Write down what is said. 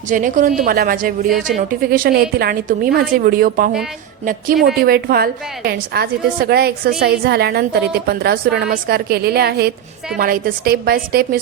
जेणेकरून तुम्हाला माझ्या व्हिडिओचे नोटिफिकेशन येतील आणि तुम्ही माझे व्हिडिओ पाहून नक्की मोटिवेट व्हाल. फ्रेंड्स, आज इथे सगळ्या एक्सरसाइज झाल्यानंतर इथे 15 सूर्यनमस्कार केलेले आहेत. तुम्हाला इथे step by step me.